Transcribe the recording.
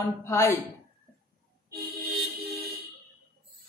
5।